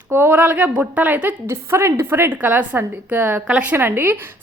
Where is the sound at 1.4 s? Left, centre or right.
Right.